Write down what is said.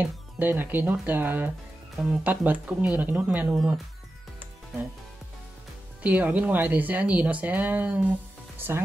Đây là cái nút tắt bật cũng như là cái nút menu luôn. Đấy. Thì ở bên ngoài thì sẽ nhìn nó sẽ sáng.